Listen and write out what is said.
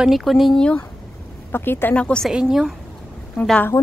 Ni ko ninyo. Pakita na ko sa inyo ang dahon.